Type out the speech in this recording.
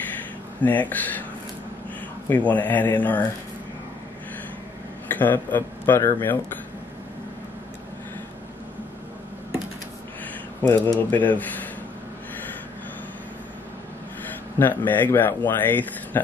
Next, we want to add in our cup of buttermilk with a little bit of nutmeg, about 1/8